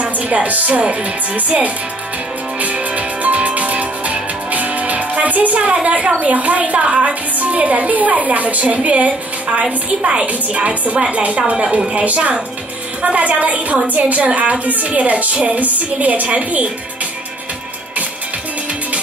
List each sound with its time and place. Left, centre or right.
0.0 s speech: right
2.6 s music: right
6.2 s speech: right
6.8 s music: right
7.3 s speech: right